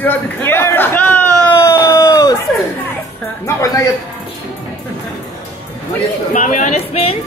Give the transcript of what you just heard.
Your ghost! Not yet. Mommy, you want to spin?